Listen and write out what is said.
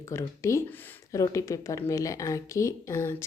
ರೋಟಿ paper ಮೇಲೆ ಹಾಕಿ.